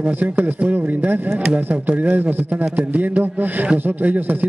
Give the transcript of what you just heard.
Información que les puedo brindar, las autoridades nos están atendiendo, nosotros, ellos así.